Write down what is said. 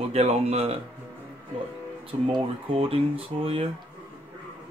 We'll get on like some more recordings for you.